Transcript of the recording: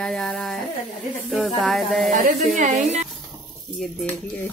जा रहा है, तो शायद अरे दुनिया है ना। ये देखिए।